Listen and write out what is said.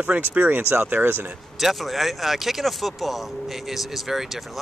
Different experience out there, isn't it? Definitely. Kicking a football is very different.